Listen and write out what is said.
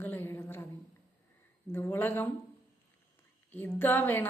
உங்களை இழந்துடாதீங்க. இந்த உலகம் எதா வேணாம்.